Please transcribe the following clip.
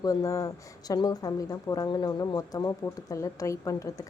தான் சண்முக ஃபேமிலி தான் போகிறாங்கன்னு ஒன்று மொத்தமாக போட்டு தள்ள ட்ரை பண்ணுறதுக்கு.